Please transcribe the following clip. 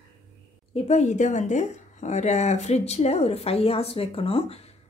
இப்போ இதை வந்து ஃப்ரிட்ஜில் ஒரு 5 ஹவர்ஸ் வைக்கணும்.